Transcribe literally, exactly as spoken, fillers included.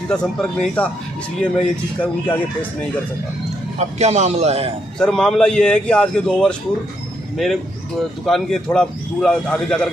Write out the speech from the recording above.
सीधा संपर्क नहीं था, इसलिए मैं ये चीज़ का उनके आगे फेस नहीं कर सका। अब क्या मामला है? सर मामला ये है कि आज के दो वर्ष पूर्व मेरे दुकान के थोड़ा दूर आगे जाकर।